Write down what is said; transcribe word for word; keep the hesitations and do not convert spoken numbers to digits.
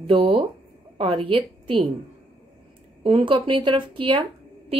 दो और ये तीन, ऊन को अपनी तरफ किया।